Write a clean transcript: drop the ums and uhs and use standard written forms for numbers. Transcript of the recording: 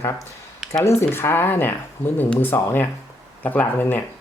ครับการเลือกสินค้าเนี่ยมือหนึ่งมือสองเนี่ย หลักๆเลยเนี่ย